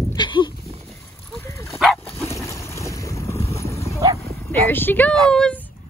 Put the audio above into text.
There she goes.